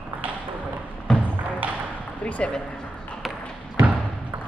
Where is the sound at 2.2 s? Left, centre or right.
Left.